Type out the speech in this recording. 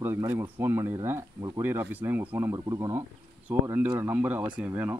போகிறதுக்கு முன்னாடி உங்களுக்கு ஃபோன் பண்ணிடுறேன். உங்களுக்கு கொரியர் ஆஃபீஸ்லேயும் உங்கள் ஃபோன் நம்பர் கொடுக்கணும். ஸோ ரெண்டு பேரோட நம்பர் அவசியம் வேணும்.